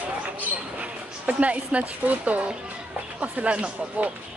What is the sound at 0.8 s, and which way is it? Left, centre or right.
A woman's voice, right.